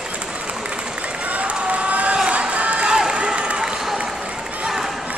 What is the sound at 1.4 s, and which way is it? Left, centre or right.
Run, right.